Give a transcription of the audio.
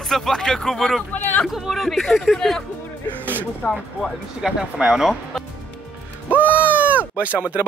Să facă cubul Rubik. Totul pune la cubul Rubik, totul pune la cubul Rubik. Nu știi că asta nu se mai iau, nu? Bă! Bă, și am întrebat.